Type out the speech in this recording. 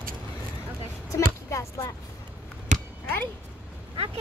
Okay. To make you guys laugh. Ready? Okay.